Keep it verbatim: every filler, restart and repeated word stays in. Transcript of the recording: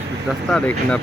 রাস্তা। আর এখানে।